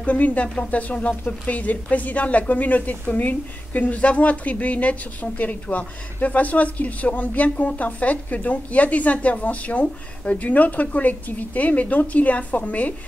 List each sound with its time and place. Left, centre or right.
0.0 s a woman's voice: left